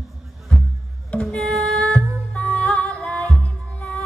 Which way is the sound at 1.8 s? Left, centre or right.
Centre.